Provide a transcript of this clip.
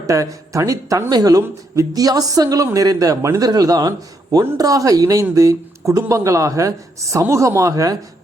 தனித்தன்மைகளும் வித்தியாசங்களும் நிறைந்த மனிதர்கள்தான் ஒன்றாக இணைந்து குடும்பங்களாக, சமூகமாக,